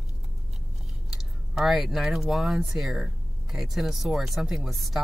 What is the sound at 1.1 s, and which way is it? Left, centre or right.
Speech, centre.